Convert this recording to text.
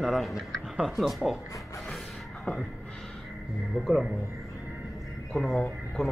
ならんよね。僕らもこの。